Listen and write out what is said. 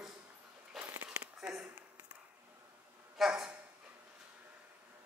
Sit. Cat.